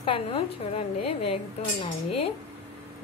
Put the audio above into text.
చూడండి వేగుతూ ఉన్నాయి.